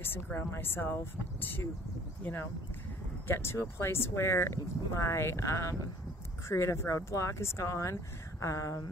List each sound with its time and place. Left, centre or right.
0.0 s speech: left
3.3 s speech: left